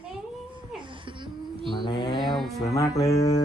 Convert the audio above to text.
มาแล้วสวยมากเล